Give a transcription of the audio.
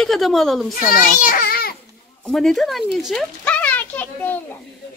Adamı alalım sana. Hayır. Ama neden anneciğim? Ben erkek değilim.